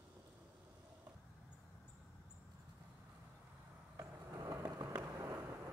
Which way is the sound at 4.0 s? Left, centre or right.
Right.